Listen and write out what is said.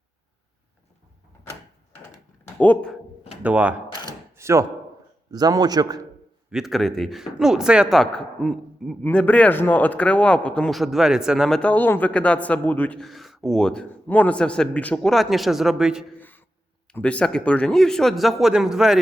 Оп, два. Все, замочок відкритий. Ну, це я так небрежно відкривав, тому що двері це на металолом викидатися будуть. От. Можна це все більш акуратніше зробити, без всяких повреждень. І все, заходимо в двері.